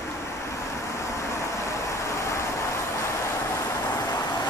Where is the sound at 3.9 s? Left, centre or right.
Left.